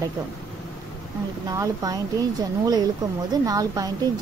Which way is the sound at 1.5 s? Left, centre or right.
Centre.